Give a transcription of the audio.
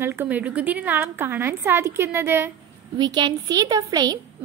നിങ്ങൾക്ക് മെഴുകുതിരി നാളം കാണാൻ സാധിക്കുന്നത്? We can see the flame.